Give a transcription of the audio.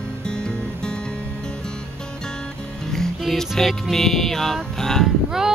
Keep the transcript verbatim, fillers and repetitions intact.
Please pick me up and roll.